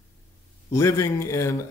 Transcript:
Living in